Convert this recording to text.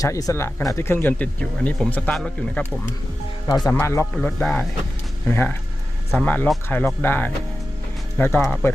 ใช้อิสระขณะที่เครื่องยนต์ติดอยู่ อันนี้ผมสตาร์ทรถอยู่นะครับผม เราสามารถล็อกรถได้เห็นไหมฮะ สามารถล็อกคลายล็อกได้ แล้วก็เปิด